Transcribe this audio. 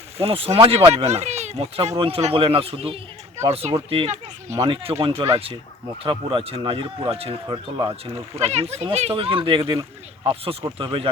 কোনো সমাজই বাঁচবে না। মথুরাপুর অঞ্চল বলে না, শুধু পার্শ্ববর্তী মানিকচক অঞ্চল আছে, মথুরাপুর আছে, নাজিরপুর আছেন, খয়েরতলা আছে, নূরপুর আছেন, সমস্তকে কিন্তু একদিন আফসোস করতে হবে যে।